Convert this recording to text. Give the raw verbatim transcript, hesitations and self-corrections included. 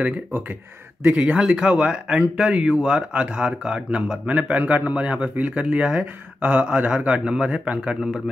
करेंगे ओके। देखिए यहाँ लिखा हुआ है enter your Aadhaar card number. मैंने pan card number यहाँ पर फिल कर लिया है, आधार कार्ड नंबर है, pan card number.